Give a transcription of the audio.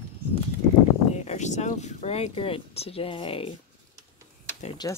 They are so fragrant today. They're just